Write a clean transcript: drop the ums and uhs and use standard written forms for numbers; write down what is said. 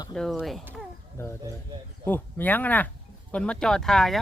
โดย โดยโดยโอ้มีหยังอะนะคนมาจอดถ่ายยัง